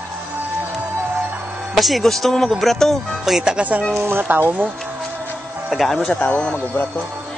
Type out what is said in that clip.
Basi gusto mo mag-obra to, pangita ka sang mga tawo mo. Tagaan mo sa tawo nga mag-obra to.